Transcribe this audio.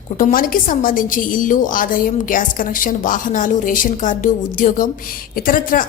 కుటుంబానికి సంబంధించి ఇల్లు, ఆదాయం, గ్యాస్ కనెక్షన్, వాహనాలు, రేషన్ కార్డు, ఉద్యోగం, ఇతరత్ర.